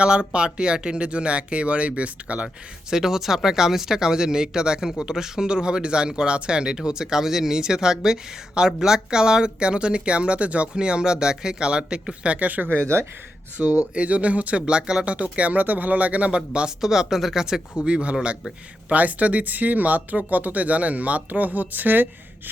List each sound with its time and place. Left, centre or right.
0.0 s speech: right
2.9 s speech: centre; by 12.6 s right
12.6 s speech: left
13.6 s speech: right
14.6 s speech: right
16.5 s speech: right
16.8 s speech: centre
17.8 s speech: right
18.9 s speech: right